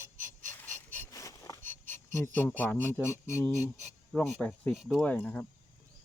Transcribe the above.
นี่ตรงขวานมันจะมีร่อง80ด้วยนะครับ